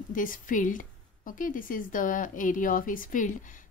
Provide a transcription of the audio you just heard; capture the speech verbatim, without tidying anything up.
This field, okay, this is the area of his field.